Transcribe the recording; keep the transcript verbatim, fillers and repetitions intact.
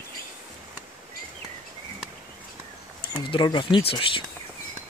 W droga w nicość.